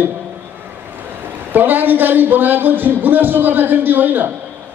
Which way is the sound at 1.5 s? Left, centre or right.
Right.